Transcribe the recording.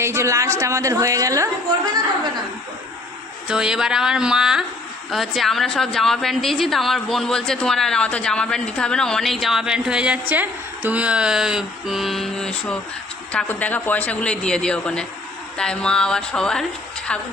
এই যে লাস্ট আমাদের হয়ে গেল। তো এবার আমার মা হচ্ছে, আমরা সব জামা প্যান্ট দিয়েছি, তো আমার বোন বলছে তোমার আর অত জামা প্যান্ট দিতে হবে না, অনেক জামা প্যান্ট হয়ে যাচ্ছে, তুমি ঠাকুর দেখা পয়সাগুলোই দিয়ে দিও ওখানে। তাই মা আবার সবার ঠাকুর।